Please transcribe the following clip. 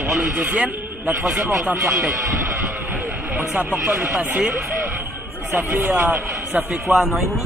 On remet une deuxième, la troisième, on t'interpelle. Donc c'est important de le passer. Ça fait quoi, un an et demi?